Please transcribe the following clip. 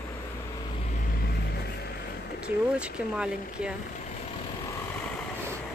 Такие улочки маленькие.